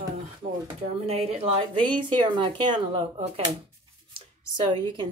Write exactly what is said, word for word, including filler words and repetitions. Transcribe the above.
Uh, more germinated. Like these here are my cantaloupe. Okay, so you can